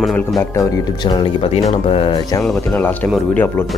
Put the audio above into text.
Welcome back to our YouTube channel. இன்றைக்கி பார்த்தீங்கன்னா நம்ம சேனலில் பார்த்தீங்கன்னா லாஸ்ட் டைம் ஒரு வீடியோ அப்லோட்.